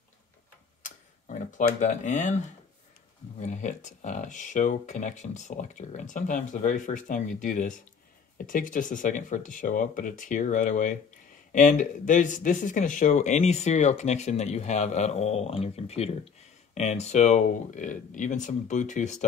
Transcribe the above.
We're going to plug that in. We're going to hit show connection selector. And sometimes the very first time you do this, it takes just a second for it to show up, but it's here right away. And this is going to show any serial connection that you have at all on your computer. And so even some Bluetooth stuff.